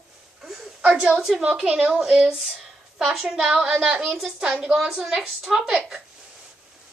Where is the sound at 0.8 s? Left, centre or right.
Centre.